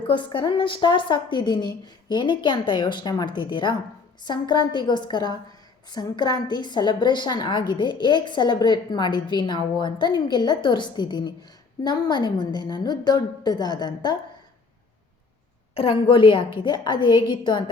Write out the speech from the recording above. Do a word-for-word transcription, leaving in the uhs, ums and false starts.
ಅದಕ್ಕೋಸ್ಕರ ನಾನು ಸ್ಟಾರ್ಸ್ ಹಾಕ್ತಿದ್ದೀನಿ. ಏನಕ್ಕೆ ಅಂತ ಯೋಚನೆ ಮಾಡ್ತಿದ್ದೀರಾ? ಸಂಕ್ರಾಂತಿಗೋಸ್ಕರ. ಸಂಕ್ರಾಂತಿ ಸೆಲೆಬ್ರೇಷನ್ ಆಗಿದೆ, ಹೇಗೆ ಸೆಲೆಬ್ರೇಟ್ ಮಾಡಿದ್ವಿ ನಾವು ಅಂತ ನಿಮಗೆಲ್ಲ ತೋರಿಸ್ತಿದ್ದೀನಿ. ನಮ್ಮ ಮನೆ ಮುಂದೆ ನಾನು ದೊಡ್ಡದಾದಂಥ ರಂಗೋಲಿ ಹಾಕಿದೆ, ಅದು ಹೇಗಿತ್ತು ಅಂತ.